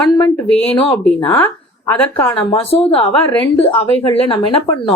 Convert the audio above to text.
Amendment வேணும் அப்படின்னா அதற்கான மசோதாவை ரெண்டு அவைகள்ல நம்ம என்ன பண்ணோம்?